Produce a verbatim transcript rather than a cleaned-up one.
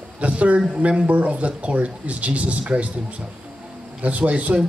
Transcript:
The third member of that court is Jesus Christ Himself. That's why it's so